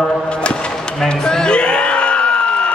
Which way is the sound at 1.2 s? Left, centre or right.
Centre.